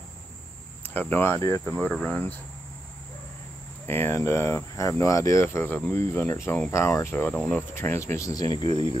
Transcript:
I have no idea if the motor runs, and I have no idea if it'll move under its own power, so I don't know if the transmission's any good either.